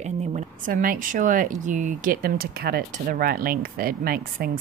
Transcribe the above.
And then so make sure you get them to cut it to the right length. It makes things